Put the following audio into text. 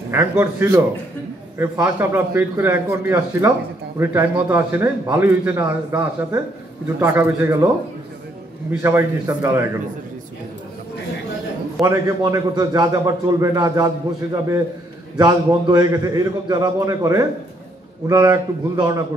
Anchor ছিল, এই first আমরা পেড করে অ্যাঙ্কর নিয়ে আসছিলাম, উনি টাইম মতো আসে নাই, ভালোই হয়েছে না আসাতে কিছু টাকা বেঁচে গেল, মিশাবাই জিনিসটা দাঁড়ায় গেল। অনেকে মনে করতে জাহাজ আবার চলবে না, জাহাজ বসে যাবে, জাহাজ বন্ধ হয়ে গেছে, এইরকম যারা মনে করে ওনারা একটু ভুল ধারণা।